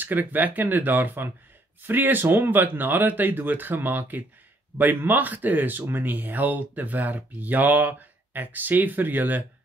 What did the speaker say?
Skrikwekkende daarvan. Vrees hom wat nadat hy doodgemaak het, by magte is om in die hel te werp. Ja, ek sê vir julle,